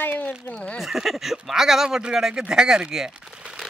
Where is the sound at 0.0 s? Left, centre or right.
Left.